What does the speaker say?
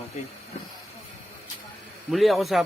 Okay. Muli ako sa